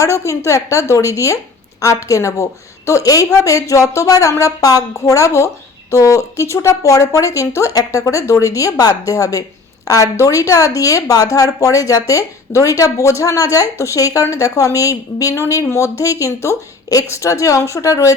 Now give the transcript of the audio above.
আবারও কিন্তু একটা দড়ি দিয়ে আটকে নেব। তো এইভাবে যতবার আমরা পাক ঘোরাবো তো কিছুটা পরে পরে কিন্তু একটা করে দড়ি দিয়ে বাঁধতে হবে। আর দড়িটা দিয়ে বাঁধার পরে যাতে দড়িটা বোঝা না যায়, তো সেই কারণে দেখো আমি এই বিনুনির মধ্যেই কিন্তু এক্সট্রা যে অংশটা রয়েছে।